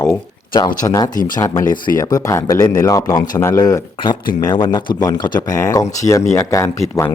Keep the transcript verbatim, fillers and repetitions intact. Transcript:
จะเอาชนะทีมชาติมาเลเซียเพื่อผ่านไปเล่นในรอบรองชนะเลิศครับถึงแม้ว่านักฟุตบอลเขาจะแพ้กองเชียร์มีอาการผิดหวัง